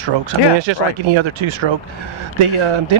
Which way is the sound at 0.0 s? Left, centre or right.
Right.